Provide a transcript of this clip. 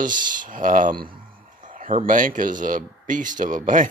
Her bank is a beast of a bank.